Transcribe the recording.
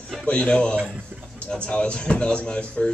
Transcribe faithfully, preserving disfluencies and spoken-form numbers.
But you know, um, that's how I learned. That was my first.